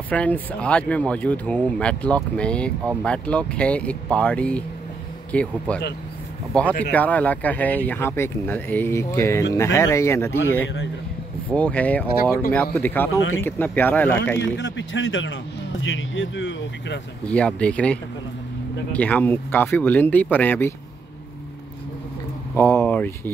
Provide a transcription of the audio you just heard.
Friends, आज मैं मौजूद हूँ मैटलॉक में और मैटलॉक है एक पहाड़ी के ऊपर। बहुत ही प्यारा इलाका है। यहाँ पे एक नहर है या नदी है वो है, और मैं आपको दिखाता हूँ कि कितना प्यारा इलाका है ये। ये आप देख रहे हैं कि हम काफ़ी बुलंदी पर हैं अभी और।